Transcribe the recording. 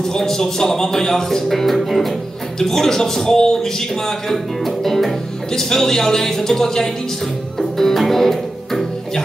Frans op salamanderjacht. De broeders op school, muziek maken. Dit vulde jouw leven totdat jij in dienst ging. Je